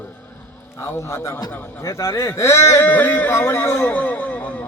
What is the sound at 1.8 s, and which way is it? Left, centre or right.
A man's voice, left.